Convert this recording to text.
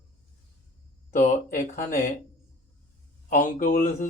তো এখানে অঙ্ক বলেছে।